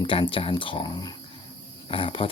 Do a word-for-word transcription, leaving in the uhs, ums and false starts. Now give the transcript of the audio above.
การจารของ อาพ่อ